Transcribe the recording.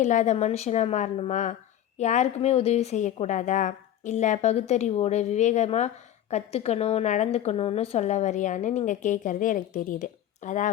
இல்லாத மனுஷனாக மாறணுமா? யாருக்குமே உதவி செய்யக்கூடாதா? இல்லை பகுத்தறிவோடு விவேகமாக கற்றுக்கணும், நடந்துக்கணும்னு சொல்ல வரியான்னு நீங்கள் கேட்குறது எனக்கு தெரியுது. அதாவது.